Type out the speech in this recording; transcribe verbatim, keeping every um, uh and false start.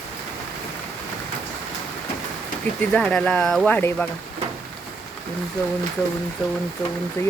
किती झाडाला वाढ आहे बघा, उंच उंच उंच उंच उंच.